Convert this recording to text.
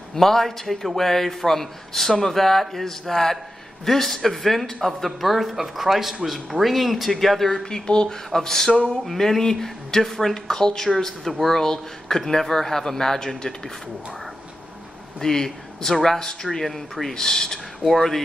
My takeaway from some of that is that this event of the birth of Christ was bringing together people of so many different cultures that the world could never have imagined it before. The Zoroastrian priest or the